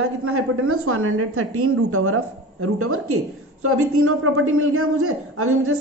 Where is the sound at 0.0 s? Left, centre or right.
Right.